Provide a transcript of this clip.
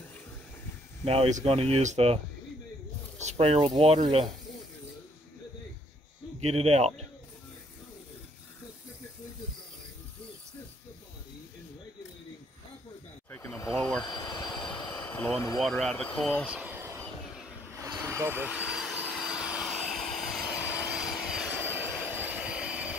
Now he's going to use the sprayer with water to get it out. Taking a blower, blowing the water out of the coils. I see bubbles.